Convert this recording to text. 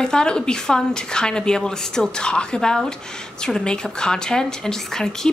I thought it would be fun to kind of be able to still talk about sort of makeup content and just kind of keep